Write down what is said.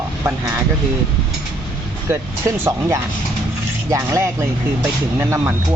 ปัญหาก็คือ เกิดขึ้น 2 อย่าง อย่างแรกเลยคือไปถึงนั้นน้ำมันท่วม